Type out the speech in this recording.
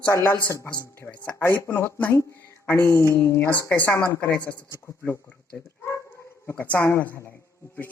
लालसर भाजून ठेवायचा, आळी पण होत नाही आणि असं काही सामान करायचं असतं तर खूप लवकर होतंय बरं. हो का, चांगला झाला आहे उपीट.